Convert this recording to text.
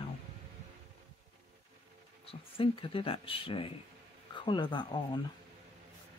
So I think I did actually colour that on.